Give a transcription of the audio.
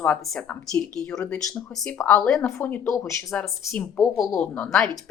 Там тільки юридичних осіб, але на фоні того, що зараз всім поголовно, навіть